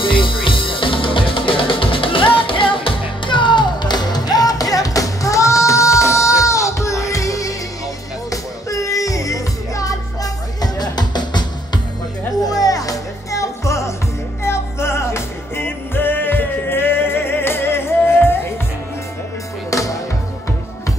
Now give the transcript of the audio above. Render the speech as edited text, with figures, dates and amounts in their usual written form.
Day 3. So that's their Let him go. Let him go. Please, please, God bless him. Wherever, ever he may.